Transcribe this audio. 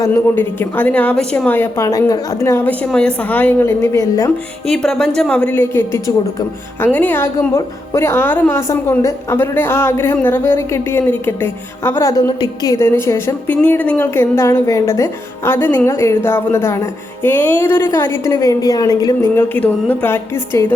വന്നുകൊണ്ടിരിക്കും. അതിനാവശ്യമായ പണങ്ങൾ, അതിനാവശ്യമായ സഹായങ്ങൾ എന്നിവയെല്ലാം ഈ പ്രപഞ്ചം അവരിലേക്ക് എത്തിച്ചു കൊടുക്കും. അങ്ങനെയാകുമ്പോൾ ഒരു 6 മാസം കൊണ്ട് അവരുടെ ആ ആഗ്രഹം നിറവേറി കിട്ടിയെന്നിരിക്കട്ടെ, അവർ അതൊന്ന് ടിക്ക് ചെയ്തതിന് ശേഷം പിന്നീട് നിങ്ങൾക്ക് എന്താണ് വേണ്ടത് അത് നിങ്ങൾ എഴുതാവുന്നതാണ്. ഏതൊരു കാര്യത്തിനു വേണ്ടിയാണെങ്കിലും നിങ്ങൾക്കിതൊന്ന് പ്രാക്ടീസ് ചെയ്ത്.